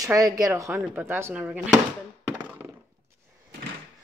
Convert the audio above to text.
Try to get 100, but that's never gonna happen.